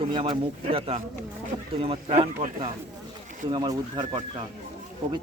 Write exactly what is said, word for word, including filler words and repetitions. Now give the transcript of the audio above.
তুমি আমার মুক্তিদাতা, তুমি আমার ত্রাণকর্তা, তুমি আমার উদ্ধারকর্তা। পবিত্র।